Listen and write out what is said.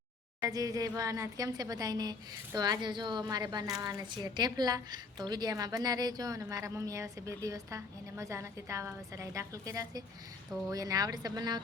જય જય ભોળાનાથ, કેમ છે બધાને? તો આજે જો અમારે બનાવવાના છે ઢેફલા, તો વિડીયામાં બના રહેજો. અને મારા મમ્મી આવે છે 2 દિવસ થા, એને મજા નથી, તાવ આવે છે, દાખલ કર્યા છે, તો એને આવડે છે બનાવતા.